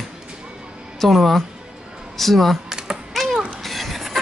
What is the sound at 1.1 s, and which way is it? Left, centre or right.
Speech, centre.